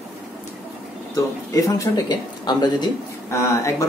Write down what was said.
তো এই ফাংশনটাকে আমরা যদি একবার